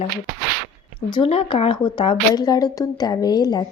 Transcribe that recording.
जुना काळ होता. बैलगाडीतून त्यावेळेला.